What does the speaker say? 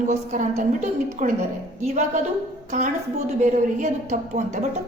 ನನಗೋಸ್ಕರ ಅಂತ ಅಂದ್ಬಿಟ್ಟು ನಿಂತ್ಕೊಂಡಿದ್ದಾರೆ. ಇವಾಗ ಅದು ಕಾಣಿಸ್ಬೋದು ಬೇರೆಯವರಿಗೆ ಅದು ತಪ್ಪು ಅಂತ, ಬಟ್.